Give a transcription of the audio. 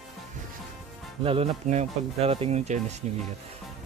Lalo na ngayong pagdarating ng Chinese New Year.